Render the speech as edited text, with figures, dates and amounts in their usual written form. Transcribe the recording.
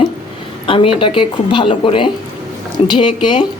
আমি এটাকে খুব ভালো করে ঢেকে।